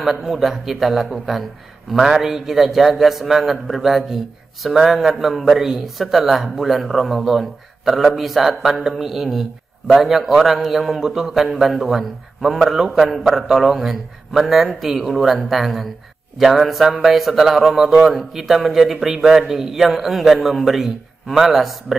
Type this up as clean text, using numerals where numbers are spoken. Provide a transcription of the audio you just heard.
Amat mudah kita lakukan. Mari kita jaga semangat berbagi, semangat memberi setelah bulan Ramadan. Terlebih saat pandemi ini, banyak orang yang membutuhkan bantuan, memerlukan pertolongan, menanti uluran tangan. Jangan sampai setelah Ramadan kita menjadi pribadi yang enggan memberi, malas.